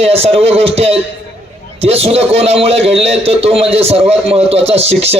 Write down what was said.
या सर्व गोष्टी आहेत, ते सुद्धा कोणामुळे घडले, तर तो म्हणजे सर्वात महत्वाचा शिक्षक.